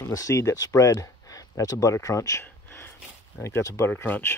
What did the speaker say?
The seed that spread, that's a buttercrunch. I think that's a buttercrunch.